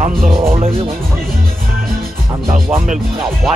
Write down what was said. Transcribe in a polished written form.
Alejandro le digo, anda guame el caballo.